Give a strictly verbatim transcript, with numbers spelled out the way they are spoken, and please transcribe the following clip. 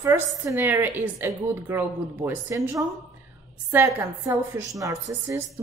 First scenario is a good girl, good boy syndrome. Second, selfish narcissist.